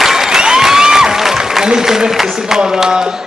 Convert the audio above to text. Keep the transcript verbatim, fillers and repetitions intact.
En liten rättelse bara.